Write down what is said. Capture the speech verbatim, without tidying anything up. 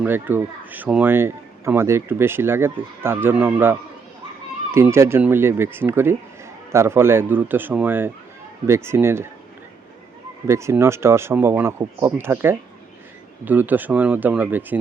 আমরা একটু সময় আমাদের একটু বেশি লাগে, তার জন্য আমরা তিন চারজন মিলিয়ে ভ্যাকসিন করি। তার ফলে দ্রুত সময়ে ভ্যাকসিনের ভ্যাকসিন নষ্ট হওয়ার সম্ভাবনা খুব কম থাকে। দ্রুত সময়ের মধ্যে আমরা ভ্যাকসিন।